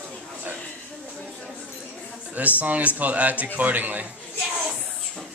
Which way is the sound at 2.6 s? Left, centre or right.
Right.